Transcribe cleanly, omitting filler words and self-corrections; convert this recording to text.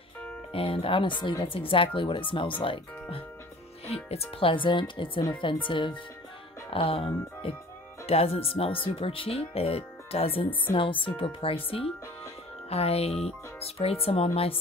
And honestly, that's exactly what it smells like. It's pleasant, it's inoffensive. It doesn't smell super cheap. It doesn't smell super pricey. I sprayed some on my